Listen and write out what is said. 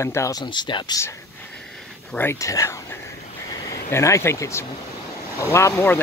10,000 steps right down. And I think it's a lot more than